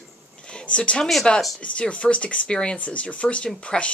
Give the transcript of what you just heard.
So tell me about your first experiences, your first impressions.